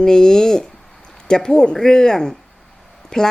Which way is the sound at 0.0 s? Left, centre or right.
Centre.